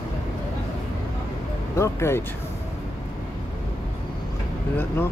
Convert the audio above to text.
Northgate. Is that